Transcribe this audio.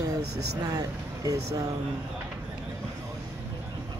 Because it's not as